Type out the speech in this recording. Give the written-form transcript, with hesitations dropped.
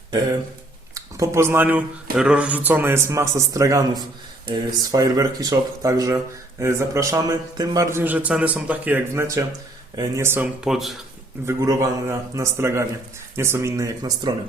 Po Poznaniu rozrzucone jest masa straganów z Fajerwerki Shop, także zapraszamy. Tym bardziej, że ceny są takie jak w necie, nie są wygórowane na straganie, nie są inne jak na stronie.